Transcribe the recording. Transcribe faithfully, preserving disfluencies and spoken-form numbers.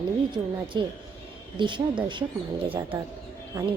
मानवी जीवनाचे दिशादर्शक मानले जातात आणि.